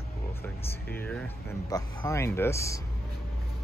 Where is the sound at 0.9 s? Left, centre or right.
Centre.